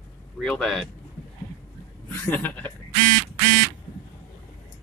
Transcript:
Real bad.